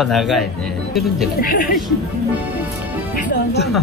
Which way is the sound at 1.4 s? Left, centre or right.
Left.